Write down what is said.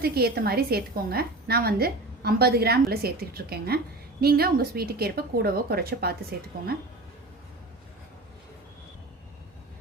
இதுக்கு ஏற்ற மாதிரி சேர்த்துக்கோங்க. நான் வந்து 50 கிராம் சேர்த்துக்கிட்டு இருக்கேங்க. நீங்கள் உங்கள் ஸ்வீட்டுக்கு ஏற்ப கூடவோ குறைச்சோ பார்த்து சேர்த்துக்கோங்க.